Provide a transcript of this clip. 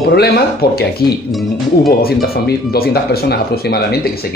Problemas porque aquí hubo 200 personas aproximadamente que se